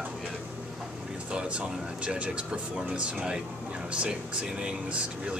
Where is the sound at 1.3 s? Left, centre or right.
Centre.